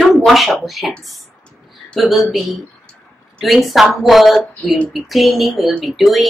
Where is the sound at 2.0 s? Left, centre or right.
Centre.